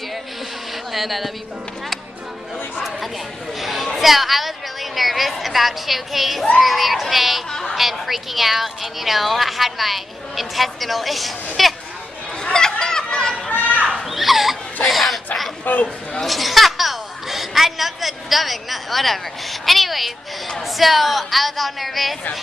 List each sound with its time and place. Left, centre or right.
0.9 s speech: centre
3.6 s speech: centre
12.5 s a sound: centre
13.5 s children playing: left
14.1 s a sound: centre
15.6 s a man's voice: left
16.2 s a woman's voice: centre